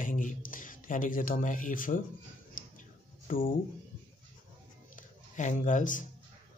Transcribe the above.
रहेंगी। तो यहाँ लिख देता हूँ मैं, if two angles.